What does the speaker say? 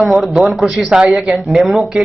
समोर दोन कृषी सहाय्यक यांची नेमणूक केली.